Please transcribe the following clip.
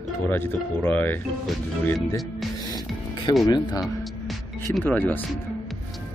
도라지도 보라일 건지 모르겠는데 캐보면 다 흰 도라지 같습니다.